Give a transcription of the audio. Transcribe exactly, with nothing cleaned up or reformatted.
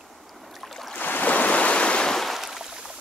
(no speech)